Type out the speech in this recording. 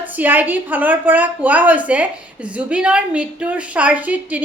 CID ফালৰ পৰা কোৱা হৈছে, জুবিনৰ মৃত্যুৰ চাৰ্জশ্বীট।